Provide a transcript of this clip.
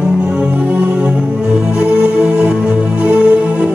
(no speech)